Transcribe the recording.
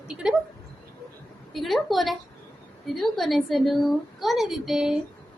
तिकडे बघ, तिकडे बघ कोण आहे तिथे, बघ कोण आहे सोनू, कोण आहे तिथे?